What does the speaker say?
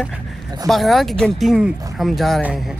बागरान की कैंटीन हम जा रहे हैं।